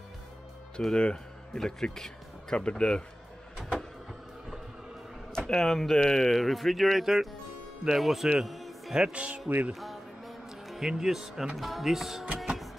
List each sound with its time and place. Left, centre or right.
0.7 s speech: centre
5.3 s speech: centre
8.3 s music: centre
8.9 s speech: centre
9.7 s music: centre
11.5 s speech: centre